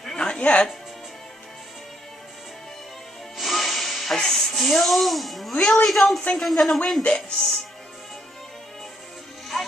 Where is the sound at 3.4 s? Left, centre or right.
Centre.